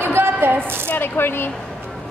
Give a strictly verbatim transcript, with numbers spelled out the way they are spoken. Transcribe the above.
You got this. You got it, Courtney.